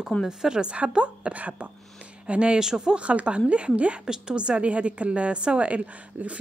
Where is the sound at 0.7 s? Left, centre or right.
Right.